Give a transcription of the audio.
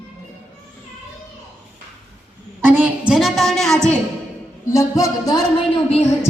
અને જેના કારણે આજે લગભગ દર મહિને હું 2000.